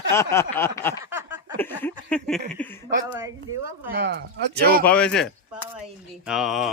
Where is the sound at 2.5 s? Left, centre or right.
Centre.